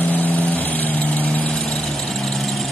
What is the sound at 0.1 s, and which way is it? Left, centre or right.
Vehicle, left.